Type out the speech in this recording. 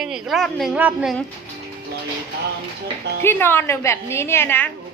อีกรอบหนึ่งรอบหนึ่ง ที่นอนแบบนี้เนี่ยนะ